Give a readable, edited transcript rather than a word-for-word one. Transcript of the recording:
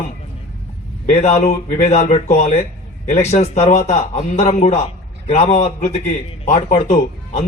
భేదాలు విభేదాలు పెట్టుకోవాలి. ఎలక్షన్స్ తర్వాత అందరం కూడా గ్రామ అభివృద్ధికి పాటుపడుతూ.